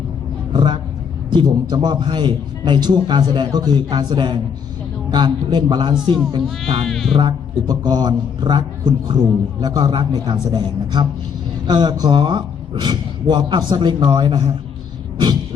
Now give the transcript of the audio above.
รักที่ผมจะมอบให้ในช่วงการแสดงก็คือการแสดง การเล่น balancing เป็นการรักอุปกรณ์ รักคุณครู แล้วก็รักในการแสดงนะครับ ขอ warm up สักเล็กน้อยนะฮะ